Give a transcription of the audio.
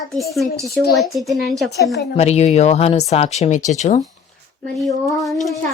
బాప్తిస్మమిచ్చుచు వచ్చితినని చెప్పెను. మరియు యోహాను సాక్ష్యమిచ్చుచు. మరి యోహాను.